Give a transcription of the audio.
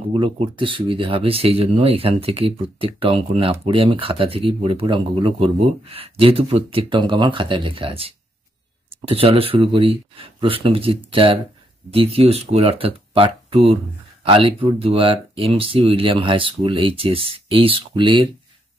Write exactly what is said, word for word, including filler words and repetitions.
অঙ্কগুলো করতে সুবিধে হবে, সেই জন্য এখান থেকে প্রত্যেকটা অঙ্ক না পড়ে আমি খাতা থেকেই পড়ে পড়ে অঙ্কগুলো করব, যেহেতু প্রত্যেকটা অঙ্ক আমার খাতায় লেখা আছে। তো চলো শুরু করি। প্রশ্ন বিচিত্রার দ্বিতীয় স্কুল অর্থাৎ পার্ট টুর Alipurduar MC William high school H S, এই স্কুলের।